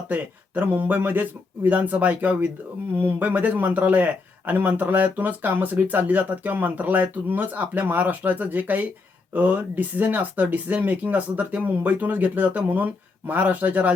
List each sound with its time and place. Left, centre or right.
0.1 s speech: right